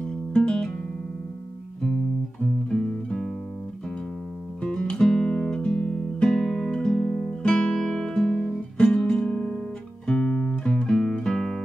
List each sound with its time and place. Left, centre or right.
0.3 s music: centre
2.4 s music: centre
4.6 s guitar: centre
6.2 s music: centre